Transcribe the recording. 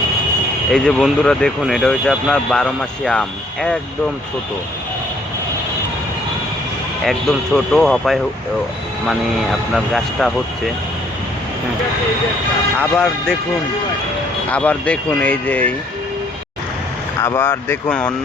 এই যে বন্ধুরা দেখুন, এটা হচ্ছে আপনার 12 মাসি আম, একদম ছোট, একদম ছোট হপায়, মানে আপনার গাছটা হচ্ছে। আবার দেখুন, আবার দেখুন, এই যে আবার দেখুন অন্য।